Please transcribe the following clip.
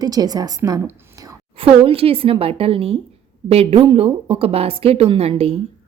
చేసేస్తున్నాను. ఫోల్డ్ చేసిన బట్టల్ని బెడ్రూమ్లో ఒక బాస్కెట్ ఉందండి.